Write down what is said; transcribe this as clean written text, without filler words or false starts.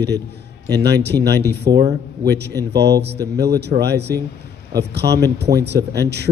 In 1994, which involves the militarizing of common points of entry.